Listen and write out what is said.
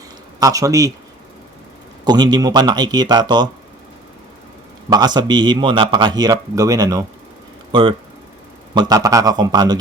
Actually, kung hindi mo pa nakikita to, baka sabihin mo napakahirap gawin, ano? Or magtataka ka kung paano.